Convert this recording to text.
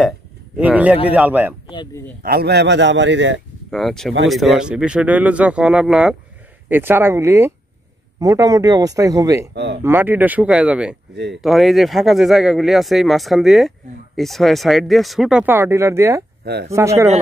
আলবায়াম আলবায়াম আবার। আচ্ছা, বুঝতে পারছি। বিষয়টা হলো যখন আপনার এই চারাগুলি মোটামুটি অবস্থায় হবে, মাটিটা শুকায় যাবে, তখন এই যে ফাঁকা যে জায়গাগুলি আছে এই মাঝখান দিয়ে, এই সাইড দিয়ে ছোট পাওয়ার টিলার দিয়ে চাষ করে।